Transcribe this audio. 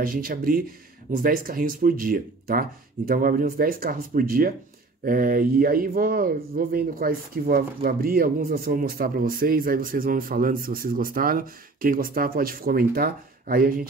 A gente abrir uns 10 carrinhos por dia, tá? Então vou abrir uns 10 carros por dia. E aí vou vendo quais que vou abrir, alguns eu só vou mostrar pra vocês, aí vocês vão me falando se vocês gostaram. Quem gostar pode comentar, aí a gente